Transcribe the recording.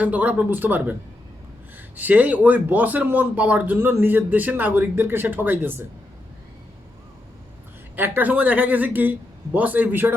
তখন আপনি বুঝতে পারবেন সেই ওই বসের মন পাওয়ার জন্য নিজের দেশের নাগরিকদেরকে সে ঠকাইতেছে। একটা সময় দেখা গেছে কি, বস এই বিষয়টা।